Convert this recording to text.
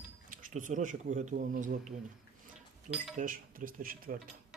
Штуцерочок виготовлено з латуні. Тут теж 304.